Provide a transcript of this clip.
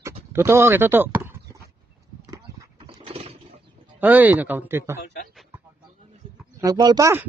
Totoo, okay, totoo. Ay, nakaunti pa. Nag-foul pa?